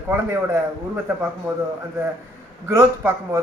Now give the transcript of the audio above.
குழந்தையோட உருவத்தை பார்க்கும்போதோ, அந்த growth பார்க்கும்போதோ.